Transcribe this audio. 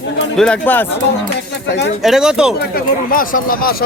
2 লাখ 5। এটা কত? মাশাআল্লাহ।